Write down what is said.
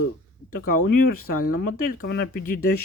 Така універсальна моделька, вона підійде.